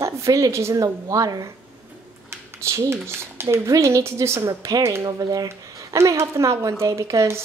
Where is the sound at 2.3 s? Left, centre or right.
Right.